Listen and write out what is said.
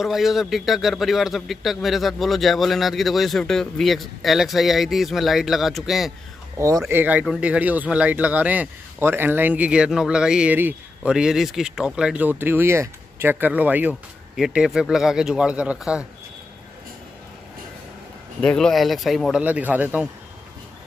और भाइयों सब ठीक ठाक, घर परिवार सब ठीक ठाक, मेरे साथ बोलो जय भोलेनाथ की। देखो ये स्विफ्ट VX LXI आई थी, इसमें लाइट लगा चुके हैं और एक i20 खड़ी है उसमें लाइट लगा रहे हैं। और N line की गियर नॉब लगाई है ये रही, और ये रही इसकी स्टॉक लाइट जो उतरी हुई है, चेक कर लो भाइयों। ये टेप वेप लगा के जुगाड़ कर रखा है, देख लो LXI model है, दिखा देता हूँ।